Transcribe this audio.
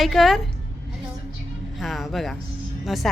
कर. हां, बघा असं.